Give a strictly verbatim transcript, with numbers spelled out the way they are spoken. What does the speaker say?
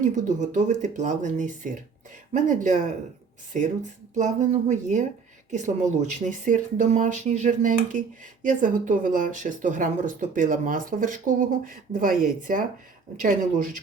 Буду готувати плавлений сир. У мене для сиру плавленого є кисломолочний сир домашній, жирненький. Я заготовила ще сто грам, розтопила масла вершкового, два яйця, чайну ложечку.